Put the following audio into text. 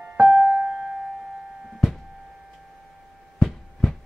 (no speech)